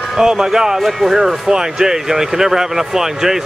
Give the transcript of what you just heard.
Oh my God, look, we're here at Flying J's. You know, you can never have enough Flying J's.